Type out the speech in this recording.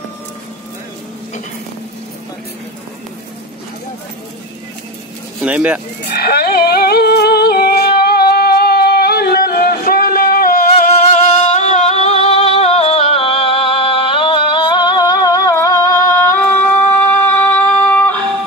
Naim bhaiya.